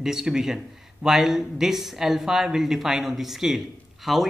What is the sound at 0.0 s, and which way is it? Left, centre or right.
Speech, centre.